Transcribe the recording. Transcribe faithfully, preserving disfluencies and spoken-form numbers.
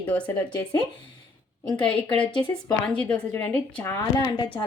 దోశలు వచ్చేసి. ఇంకా ఇక్కడ వచ్చేసి స్పాంజీ దోశ చూడండి, చాలా అంటే చాలా.